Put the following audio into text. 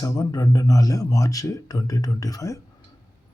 7 2 4 March 2025.